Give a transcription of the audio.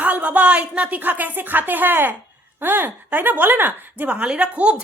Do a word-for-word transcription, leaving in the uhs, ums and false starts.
বাবা, ইতনা তিখা कैसे খাতে হ্যাঁ। হ্যাঁ, তাই না? বলে না যে বাঙালিরা খুব।